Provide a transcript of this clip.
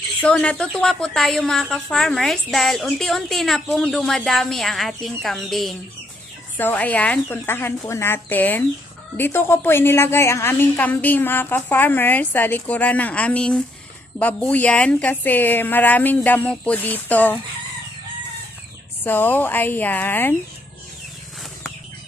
So, natutuwa po tayo, mga ka-farmers, dahil unti-unti na pong dumadami ang ating kambing. So, ayan, puntahan po natin. Dito ko po inilagay ang aming kambing, mga ka-farmers, sa likuran ng aming babuyan kasi maraming damo po dito. So, ayan.